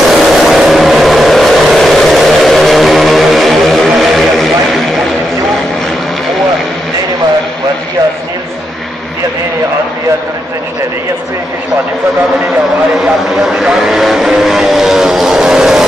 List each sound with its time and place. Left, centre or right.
0.1 s vehicle: centre
13.0 s vehicle: centre